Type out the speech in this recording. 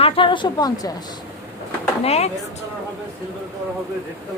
1850। Next. Colour হবে, silver colour হবে, red colour.